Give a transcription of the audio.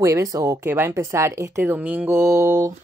Jueves o que va a empezar este domingo.